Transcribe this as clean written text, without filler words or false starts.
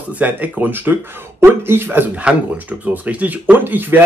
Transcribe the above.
Das ist ja ein Eckgrundstück und ich, also ein Hanggrundstück, so ist richtig. Und ich werde